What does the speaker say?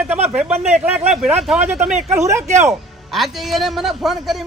તમારા ભાઈબંધને એકલા એકલા ભેળા થવા દો, તમે એકલ હુરા કેવો? આજે એને મને ફોન કરી.